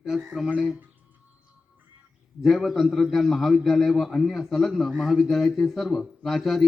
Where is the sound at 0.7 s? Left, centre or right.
Right.